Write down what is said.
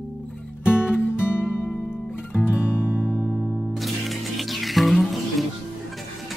(no speech)